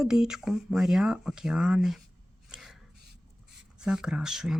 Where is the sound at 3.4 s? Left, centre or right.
Centre.